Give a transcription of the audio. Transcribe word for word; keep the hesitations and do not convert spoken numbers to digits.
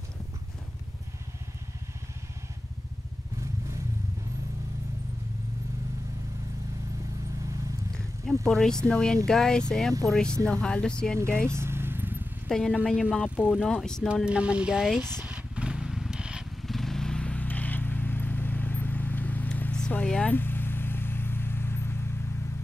Ayan, puro snow yan guys. Ayan, puro snow. Halos yan guys. Kita nyo naman yung mga puno. Snow na naman guys. So, ayan.